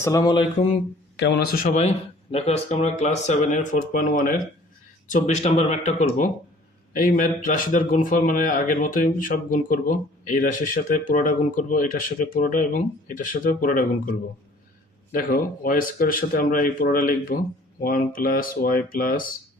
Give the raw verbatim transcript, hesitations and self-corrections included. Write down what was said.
আসসালামু আলাইকুম, কেমন আছো সবাই? দেখো, আজকে আমরা ক্লাস সেভেনের ফোর পয়েন্ট ওয়ানের চব্বিশ নম্বর ম্যাথটা করব। এই ম্যাথ রাশিদ্বয়ের গুণফল মানে আগের মতোই সব গুণ করব। এই রাশির সাথে পুরোটা গুণ করব, এটার সাথে পুরোটা এবং এটার সাথে পুরোটা গুণ করব। দেখো, ওয়াই স্কোয়ারের সাথে আমরা এই পুরোটা লিখব, one plus Y plus.